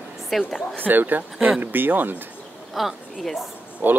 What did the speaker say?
Ceuta. Ceuta and beyond. Oh, yes. All